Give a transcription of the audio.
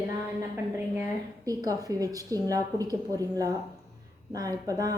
எல்லாம் என்ன பண்ணுறீங்க? Tea coffee வச்சிட்டிங்களா? குடிக்க போகிறீங்களா? நான் இப்போ தான்.